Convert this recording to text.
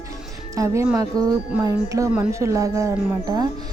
అవే మాకు మా ఇంట్లో మనుషుల్లాగా అనమాట.